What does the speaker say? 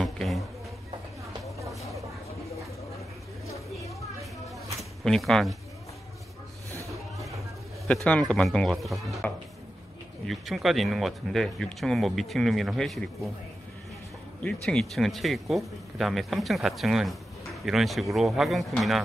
이렇게 보니까 베트남에서 만든 것 같더라고요. 6층까지 있는 것 같은데 6층은 뭐 미팅룸이랑 회의실 있고 1층, 2층은 책 있고 그 다음에 3층, 4층은 이런 식으로 학용품이나.